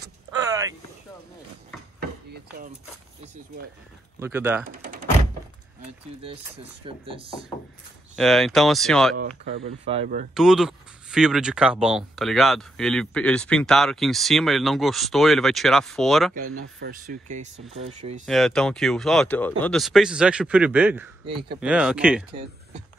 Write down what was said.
Ai. You can show them this. You can tell them this is what Look at that. I do this to strip this. É, então assim, ó, All carbon fiber. Tudo fibra de carvão, tá ligado? Eles pintaram aqui em cima, ele não gostou, ele vai tirar fora. Got enough for a suitcase, some groceries. É, então aqui, ó, the space is actually pretty big. Yeah, you could put a small kid.